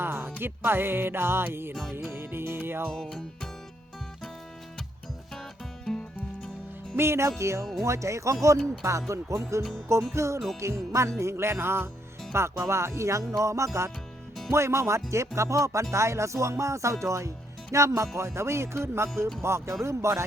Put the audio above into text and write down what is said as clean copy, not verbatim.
คิดไปได้หน่อยเดียว มีแนวเกี่ยวหัวใจของคน ปากขึ้นกลมขึ้นกลมคือลูกกลิ้งมันหิ่งแล่นหา ปากว่าว่าอีหยังหนอมากัด มวยมาหมัดเจ็บกะพอปันตายละสวงมาเศร้าจอย ยามมาคอยทวีคืนมาคืนบอกเจ้าลืมบ่ได้